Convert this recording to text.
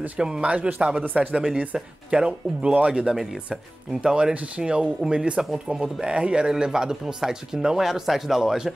Que eu mais gostava do site da Melissa, que era o blog da Melissa. Então a gente tinha o melissa.com.br, era levado para um site que não era o site da loja.